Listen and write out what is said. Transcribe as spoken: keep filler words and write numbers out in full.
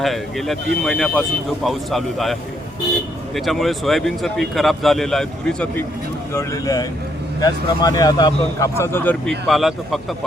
आहे. गेल्या तीन महिन्यापासून जो पाऊस चालू आहे, त्याच्यामुळे सोयाबीनचं पीक खराब झालेलं आहे, तुरीचं पीक जळलेलं आहे. त्याचप्रमाणे आता आपण कापसाचं जर पीक पाहिला तर फक्त.